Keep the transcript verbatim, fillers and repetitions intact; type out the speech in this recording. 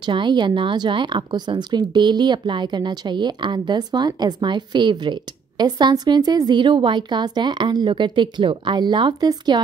जाएं या ना जाएं, आपको sunscreen daily apply करना चाहिए and this one is my favourite. इस सनस्क्रीन से zero white cast है and look at the glow. I love this.